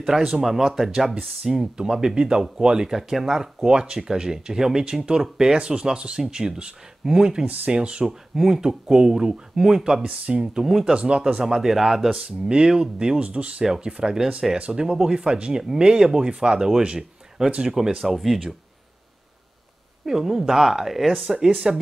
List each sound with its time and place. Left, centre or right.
0.0 s speech: centre
3.6 s speech: right
8.4 s speech: centre
10.0 s speech: right
10.4 s speech: centre
11.0 s speech: right
11.4 s speech: centre
12.1 s speech: right
13.2 s speech: right
13.7 s speech: right
14.0 s speech: centre
14.6 s speech: right
18.0 s a woman's voice: centre
20.1 s a woman's voice: centre